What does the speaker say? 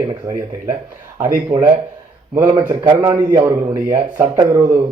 எனக்கு சரியாக தெரியல. அதே போல் முதலமைச்சர் கருணாநிதி அவர்களுடைய சட்டவிரோத